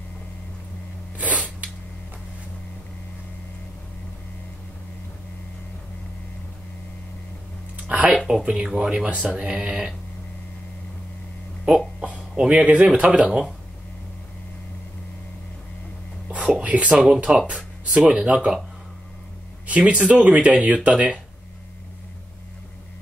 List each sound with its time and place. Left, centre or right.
1.1 s sneeze: right
7.7 s a sound: right
8.3 s speech: centre
12.0 s a sound: right
12.9 s speech: right
16.3 s whispering: right
16.6 s speech: right
19.6 s speech: right